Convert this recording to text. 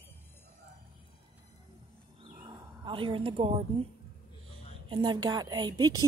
Out here in the garden. And they've got a beekeeper.